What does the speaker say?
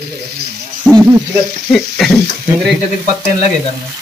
अंग्रेज जगह पत्ते लगे करना।